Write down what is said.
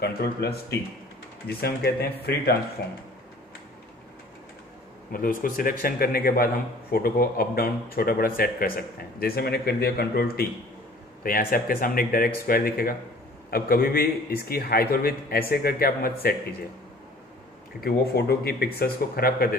Ctrl+T, जिसे हम कहते हैं फ्री ट्रांसफॉर्म। मतलब उसको सिलेक्शन करने के बाद हम फोटो को अप डाउन छोटा बड़ा सेट कर सकते हैं। जैसे मैंने कर दिया Ctrl+T, तो यहाँ से आपके सामने एक डायरेक्ट स्क्वायर दिखेगा। अब कभी भी इसकी हाइट और विड्थ ऐसे करके आप मत सेट कीजिए, क्योंकि वो फोटो की पिक्सल्स को ख़राब कर देता।